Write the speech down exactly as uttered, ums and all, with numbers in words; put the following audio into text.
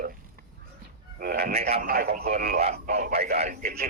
เออในไทม์ไลน์ของเพิ่นว่าต่อไปก็ เอฟ ซี